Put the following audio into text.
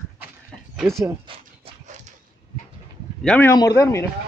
Esa. Ya me iba a morder, mira.